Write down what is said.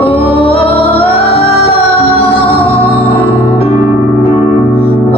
Oh.